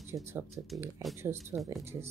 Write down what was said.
your top to be. I chose 12 inches.